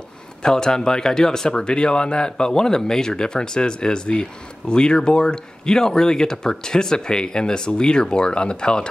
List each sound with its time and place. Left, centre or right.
0.4 s speech: centre